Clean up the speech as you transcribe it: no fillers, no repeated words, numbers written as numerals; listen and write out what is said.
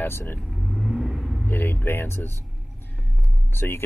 And it advances. So you can